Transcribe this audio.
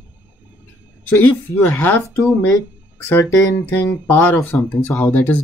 So if you have to make certain thing power of something, so how that is